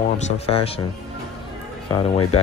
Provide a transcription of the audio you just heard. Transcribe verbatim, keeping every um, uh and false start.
Form, some fashion. Found a way back.